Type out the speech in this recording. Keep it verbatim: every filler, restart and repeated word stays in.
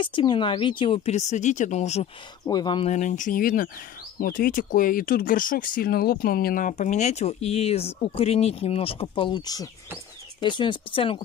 Мне надо, видите, его пересадить, я думаю, уже... Ой, вам, наверное, ничего не видно. Вот видите, кое. И тут горшок сильно лопнул, мне надо поменять его и укоренить немножко получше. Я сегодня специально